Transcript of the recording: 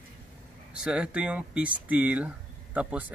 So ito yung pistil, tapos